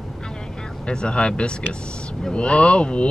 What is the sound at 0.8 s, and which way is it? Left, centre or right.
Speech, left.